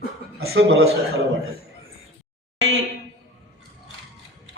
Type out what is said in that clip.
असं मला स्वतःला वाटत.